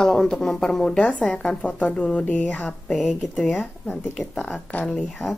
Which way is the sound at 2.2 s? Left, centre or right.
Left.